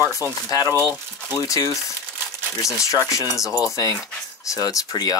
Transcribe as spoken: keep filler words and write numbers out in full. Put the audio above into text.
Smartphone compatible, Bluetooth, there's instructions, the whole thing. So it's pretty awesome.